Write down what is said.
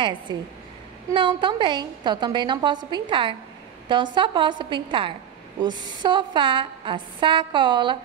S? Não também. Então, também não posso pintar. Então, só posso pintar o sofá, a sacola.